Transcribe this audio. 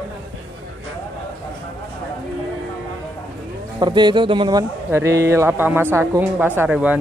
Seperti itu teman-teman dari lapak Mas Agung Pasar Hewan.